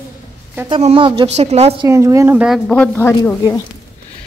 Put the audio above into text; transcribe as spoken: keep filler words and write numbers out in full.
कहता मम्मा, अब जब से क्लास चेंज हुई है ना, बैग बहुत भारी हो गया है।